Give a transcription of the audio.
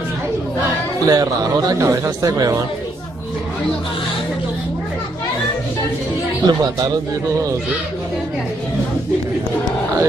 Le rajó la cabeza a este huevón. Lo mataron, dijo José. Ay,